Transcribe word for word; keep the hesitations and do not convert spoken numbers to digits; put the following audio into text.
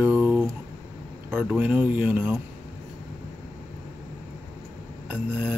Arduino Uno, and then.